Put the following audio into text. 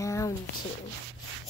Down to.